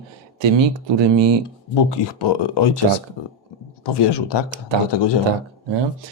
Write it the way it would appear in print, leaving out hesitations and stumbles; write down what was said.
Tymi, którymi Bóg ich, ojciec powierzył, tak? Tak, do tego dzieła. Tak. Nie?